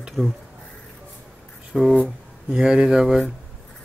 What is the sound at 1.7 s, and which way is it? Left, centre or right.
Speech, centre.